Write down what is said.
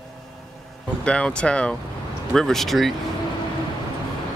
I'm downtown, River Street.